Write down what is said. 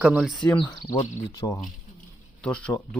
0,7, от для чого. То, що